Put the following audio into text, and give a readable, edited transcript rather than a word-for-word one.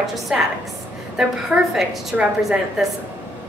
Electrostatics. They're perfect to represent this.